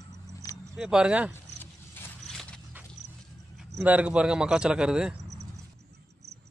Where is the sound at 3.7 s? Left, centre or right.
Centre.